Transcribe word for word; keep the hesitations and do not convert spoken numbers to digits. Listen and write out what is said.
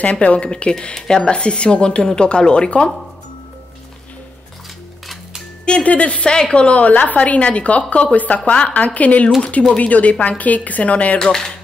Sempre, anche perché è a bassissimo contenuto calorico. Ingrediente del secolo, la farina di cocco, questa qua, anche nell'ultimo video dei pancake, se non erro.